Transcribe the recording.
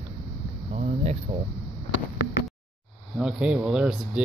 On the next hole. Okay, well, there's the dig.